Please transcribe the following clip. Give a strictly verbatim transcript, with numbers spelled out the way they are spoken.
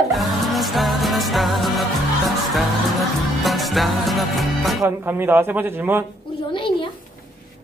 가- 갑니다. 세 번째 질문. 우리 연예인이야?